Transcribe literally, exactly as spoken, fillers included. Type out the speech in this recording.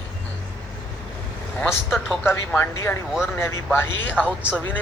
मस्त ठोकावी मांडी आणि वर न्यावी बाही, अहो चवीने.